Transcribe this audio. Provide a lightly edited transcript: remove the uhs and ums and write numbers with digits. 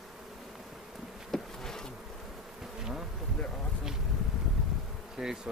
Huh? They're awesome. Okay, so.